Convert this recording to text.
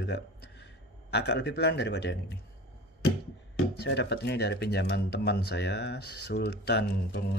Juga agak lebih pelan daripada yang ini. Saya dapat ini dari pinjaman teman saya, Sultan.